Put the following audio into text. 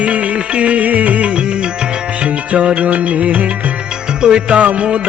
সেই চরণে হইতাম।